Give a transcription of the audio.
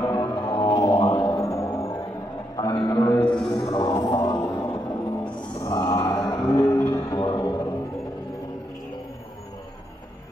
พร อนุสรณ์ สาธุชน